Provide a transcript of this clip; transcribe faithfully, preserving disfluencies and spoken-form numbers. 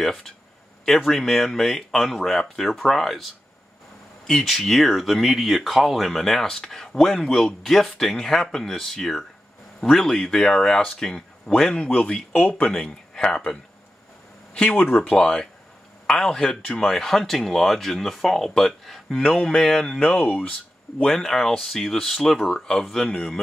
Gift, every man may unwrap their prize. Each year the media call him and ask, when will gifting happen this year? Really, they are asking, when will the opening happen? He would reply, I'll head to my hunting lodge in the fall, but no man knows when I'll see the sliver of the new moon.